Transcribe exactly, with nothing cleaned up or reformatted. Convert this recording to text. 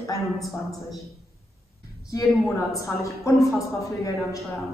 Einundzwanzig. Jeden Monat zahle ich unfassbar viel Geld an Steuern.